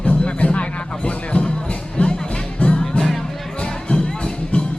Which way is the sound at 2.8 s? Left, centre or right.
Centre.